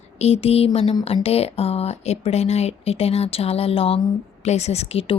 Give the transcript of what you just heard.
ఇది మనం అంటే ఎప్పుడైనా ఎటైనా చాలా లాంగ్ ప్లేసెస్కి.